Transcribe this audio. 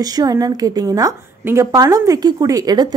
விஷயம் என்னன்னு கேட்டீங்கன்னா, நீங்க பணம் வைக்கக்கூடிய இடத்துல